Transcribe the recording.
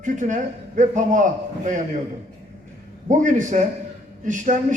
Tütüne ve pamuğa dayanıyordu. Bugün ise işlenmiş